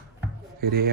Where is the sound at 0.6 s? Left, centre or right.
Right.